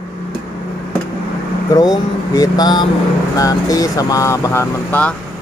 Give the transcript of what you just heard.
Chrome hitam nanti sama bahan mentah.